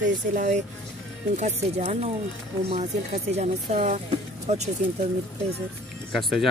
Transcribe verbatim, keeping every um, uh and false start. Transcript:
Es el ave, un castellano o más, y el castellano está a ochocientos mil pesos. El castellano.